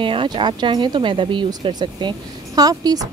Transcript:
आज, आप चाहें तो मैदा भी यूज़ कर सकते हैं। Half teaspoon.